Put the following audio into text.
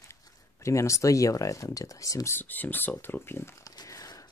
Примерно 100 евро это где-то 700 рупин.